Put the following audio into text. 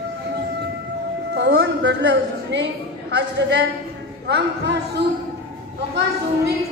Qovun birla uzumning hajrida g'am har suv, oqar suvning.